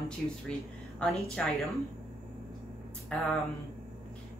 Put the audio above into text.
2, 3 on each item.